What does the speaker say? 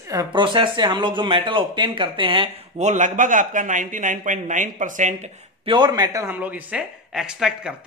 Process से हम लोग जो मेटल ऑब्टेन करते हैं वो लगभग आपका 99.9% प्योर मेटल हम लोग इससे एक्सट्रैक्ट करते हैं।